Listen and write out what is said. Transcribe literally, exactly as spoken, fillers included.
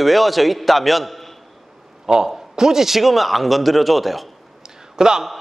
외워져 있다면 어, 굳이 지금은 안 건드려줘도 돼요. 그 다음.